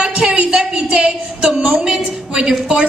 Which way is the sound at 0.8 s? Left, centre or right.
Right.